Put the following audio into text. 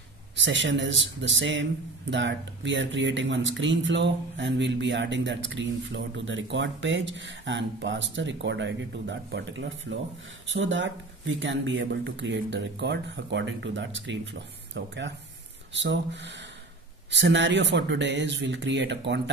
Session is the same, that we are creating one ScreenFlow and we'll be adding that ScreenFlow to the record page and pass the record ID to that particular flow so that we can be able to create the record according to that ScreenFlow. Okay, so scenario for today is we'll create a contact.